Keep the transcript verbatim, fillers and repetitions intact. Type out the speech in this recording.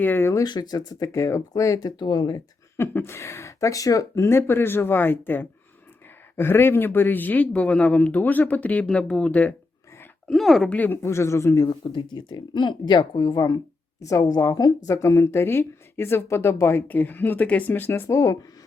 Лишаться, це таке, обклеїти туалет. Так що не переживайте. Гривню бережіть, бо вона вам дуже потрібна буде. Ну, а рублі ви вже зрозуміли, куди діти. Ну, дякую вам за увагу, за коментарі і за вподобайки. Ну, таке смішне слово.